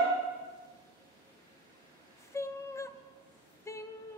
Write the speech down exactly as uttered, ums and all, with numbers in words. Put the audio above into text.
Thing, thing.